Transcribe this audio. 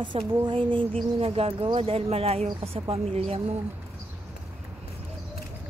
Sa buhay na hindi mo nagagawa dahil malayo ka sa pamilya mo.